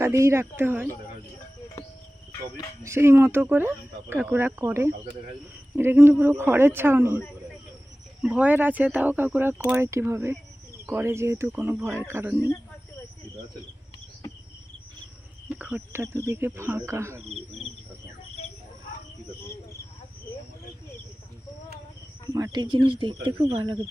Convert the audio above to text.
দিয়েই রাখতে হয়, সেই মতো করে কাকুরা করে। এটা কিন্তু পুরো খড়ের ছাউনি, ভয়ের আছে তাও কাকুরা করে কিভাবে করে, যেহেতু কোনো ভয়ের কারণ নেই। ঘরটা দুদিকে ফাঁকা। মাটির জিনিস দেখতে খুব ভালো লাগে।